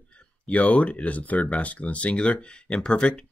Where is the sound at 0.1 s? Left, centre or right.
Left.